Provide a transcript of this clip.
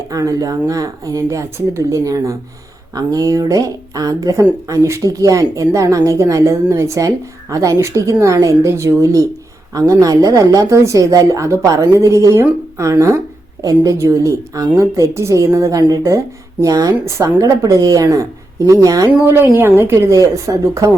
ആണല്ലോ, അങ്ങ് എന്റെ അച്ഛന് തുല്യനാണ്. അങ്ങയുടെ ആഗ്രഹം അനുഷ്ഠിക്കാൻ എന്താണ് അങ്ങയ്ക്ക് നല്ലതെന്ന് വെച്ചാൽ അത് അനുഷ്ഠിക്കുന്നതാണ് എന്റെ ജോലി. അങ്ങ് നല്ലതല്ലാത്തത് ചെയ്താൽ അത് പറഞ്ഞു തരികയും ആണ് എന്റെ ജോലി. അങ്ങ് തെറ്റ് ചെയ്യുന്നത് കണ്ടിട്ട് ഞാൻ സങ്കടപ്പെടുകയാണ്. ഇനി ഞാൻ മൂലം ഇനി അങ്ങയ്ക്കൊരു ദുഃഖം.